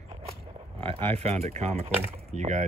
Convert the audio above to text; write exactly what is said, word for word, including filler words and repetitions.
I, I found it comical. You guys.